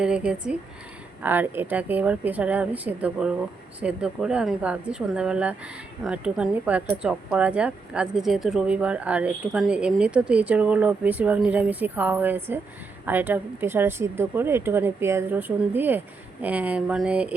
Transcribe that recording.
রেখেছি। আর এটাকে এবার প্রেশারে আমি সেদ্ধ করব। সেদ্ধ করে আমি ভাবছি সন্ধ্যাবেলা একটুখানি কয়েকটা চপ করা যাক। আজকে যেহেতু রবিবার, আর একটুখানি এমনিতে তো এঁচোড়গুলো বেশিরভাগ নিরামিষই খাওয়া হয়েছে। আর এটা প্রেশারে সিদ্ধ করে একটুখানি পেঁয়াজ রসুন দিয়ে মানে।